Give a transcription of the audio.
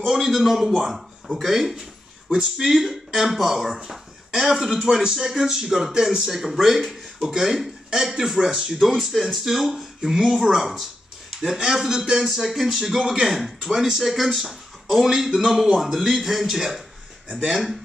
Only the number one, okay? With speed and power. After the 20 seconds, you got a 10-second break, okay? Active rest, you don't stand still, you move around. Then after the 10 seconds, you go again. 20 seconds, only the number one, the lead hand jab. And then